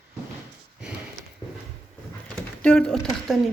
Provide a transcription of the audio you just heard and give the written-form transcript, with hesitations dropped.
4 otaqdan.